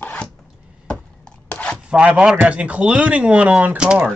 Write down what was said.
5 autographs, including one on card.